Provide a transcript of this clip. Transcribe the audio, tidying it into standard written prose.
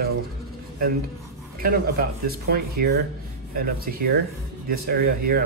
And kind of about this point here and up to here, this area here,